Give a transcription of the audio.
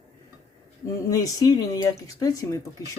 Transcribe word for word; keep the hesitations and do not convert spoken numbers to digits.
Ні сілі, ніяких спецій ми поки що.